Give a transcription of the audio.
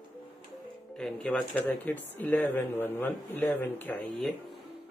10 के बाद क्या आता है किड्स? 11, 1 1 11। क्या है ये?